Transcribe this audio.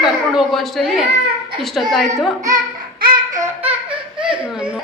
ಕರ್ಕೊಂಡು ಹೋಗೋ ಅಷ್ಟರಲ್ಲಿ ಇಷ್ಟೊತ್ತಾಯಿತು.